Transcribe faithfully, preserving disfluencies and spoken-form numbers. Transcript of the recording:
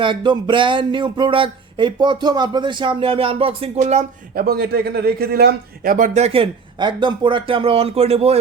একদম brand new product. এই প্রথম আপনাদের সামনে আমি আনবক্সিং করলাম এবং এটা এখানে রেখে দিলাম। এবার দেখেন, একদম প্রোডাক্টটা আমরা অন করে নেব।